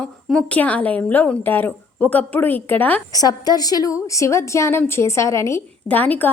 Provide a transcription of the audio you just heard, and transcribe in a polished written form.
ముఖ్య ఆలయంలో ఉంటారు. ఒకప్పుడు ఇక్కడ సప్తర్షులు శివధ్యానం చేశారని, దాని